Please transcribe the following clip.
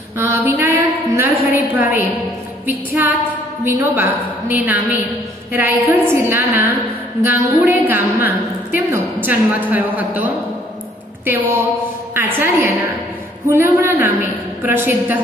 વિનાયક નરહરિ ભાવે વિખ્યાત વિનોબાને નામે રાયગઢ જિલ્લાના ગાંગુડે ગામમાં તેમનો જન્મ થયો હતો. તેઓ આચાર્યના હુલામણા નામે પ્રસિદ્ધ.